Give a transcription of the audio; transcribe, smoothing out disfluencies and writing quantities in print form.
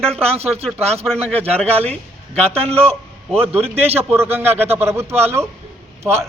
Transfers ట్రాన్స్పరెంట్గా జరగాలి. గతంలో ఓ దురుద్దేశపూర్వకంగా గత ప్రభుత్వాలు.